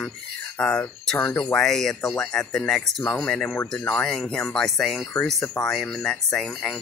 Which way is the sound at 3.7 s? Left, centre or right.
Left.